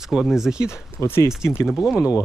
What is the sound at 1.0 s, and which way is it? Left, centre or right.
Speech, left.